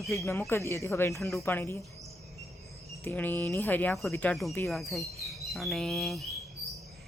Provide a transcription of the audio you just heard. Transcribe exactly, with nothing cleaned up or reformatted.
ફ્રીજમાં મૂકી દઈએ, હવે ઠંડુ પાણી રહીએ. તેણી નિહારી આખો દી ટાઢું પીવા થાય અને.